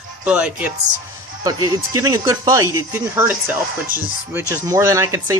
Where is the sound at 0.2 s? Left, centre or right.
Centre.